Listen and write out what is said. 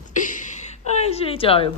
Ai, gente, ó, eu